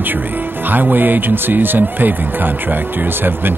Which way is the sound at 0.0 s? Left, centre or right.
Right.